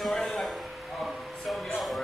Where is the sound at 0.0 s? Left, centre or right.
Centre.